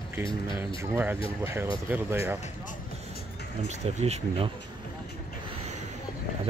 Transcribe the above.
كاين مجموعة ديال البحيرات غير ضايعة ما مستافدينش منها.